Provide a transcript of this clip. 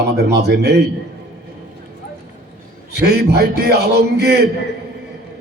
আমাদের মাঝে নেই। সেই ভাইটি আলমগীর।